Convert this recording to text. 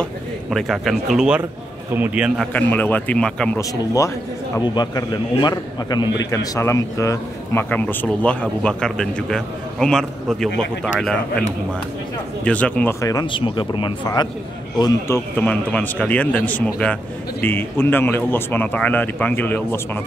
Mereka akan keluar, kemudian akan melewati makam Rasulullah. Abu Bakar dan Umar akan memberikan salam ke makam Rasulullah, Abu Bakar dan juga Umar radhiyallahu taala anhuma. Jazakumullah khairan, semoga bermanfaat untuk teman-teman sekalian dan semoga diundang oleh Allah SWT, dipanggil oleh Allah SWT.